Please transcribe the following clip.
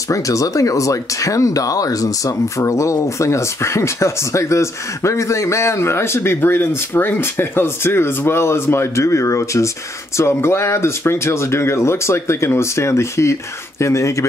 Springtails. I think it was like $10 and something for a little thing of springtails like this. Made me think, man, I should be breeding springtails too, as well as my dubia roaches. So I'm glad the springtails are doing good. It looks like they can withstand the heat in the incubator.